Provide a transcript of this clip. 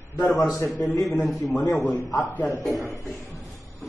દર વર્ષે પહેલી વિનંતી મને હોય, આપ ક્યારે પધારો?